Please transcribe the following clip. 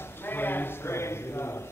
Man, praise God.